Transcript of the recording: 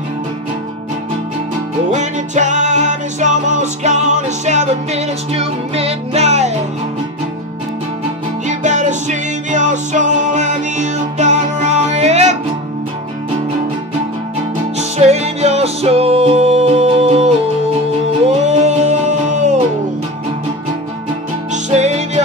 When your time is almost gone, it's 7 minutes to midnight. You better save your soul if you've done wrong. Yep. Save your soul. Save your